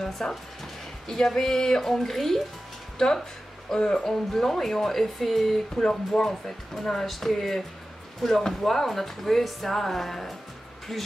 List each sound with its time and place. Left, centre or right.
0.2 s speech: centre
3.0 s speech: left
4.3 s speech: centre
5.8 s speech: left
6.2 s speech: centre